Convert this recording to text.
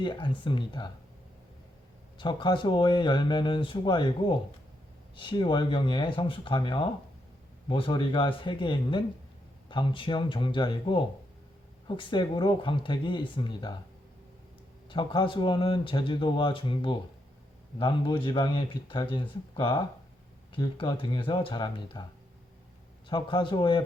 않습니다. 적하수오의 열매는 수과이고 10월경에 성숙하며 모서리가 3개 있는 방추형 종자이고 흑색으로 광택이 있습니다. 적하수오는 제주도와 중부, 남부지방의 비탈진 숲과 길가 등에서 자랍니다. 적하수오의